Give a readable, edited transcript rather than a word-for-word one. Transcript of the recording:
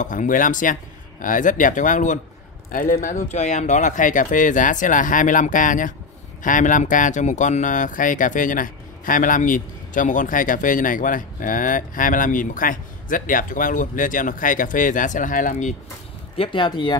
Khoảng 15 cm. Đấy, rất đẹp cho các bác luôn. Đấy, lên mã giúp cho em đó là khay cà phê, giá sẽ là 25k nhá. 25k cho một con khay cà phê như này, 25.000 cho một con khay cà phê như này các bác này. Đấy, 25.000 một khay, rất đẹp cho các bác luôn. Lên cho em là khay cà phê giá sẽ là 25.000. Tiếp theo thì.